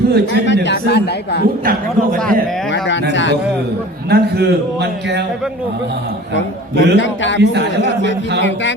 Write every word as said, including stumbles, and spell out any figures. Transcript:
พืชชนิดหนึ่งซึ่งรู้จักกันทั่วประเทศ หัวดอน นั่นก็คือนั่นคือมันแก้วอ่าครับหรืออีสานเรียกว่ามันเผา